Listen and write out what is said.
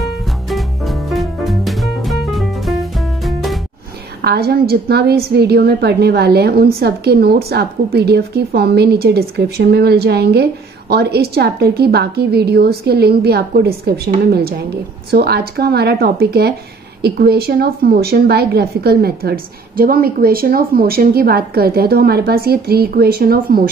आज हम जितना भी इस वीडियो में पढ़ने वाले हैं उन सब के नोट्स आपको पीडीएफ की फॉर्म में नीचे डिस्क्रिप्शन में मिल जाएंगे और इस चैप्टर की बाकी वीडियोस के लिंक भी आपको डिस्क्रिप्शन में मिल जाएंगे। सो आज का हमारा टॉपिक है equation of motion by graphical methods. जब हम equation of motion की बात करते हैं तो हमारे पास ये three equation of motion.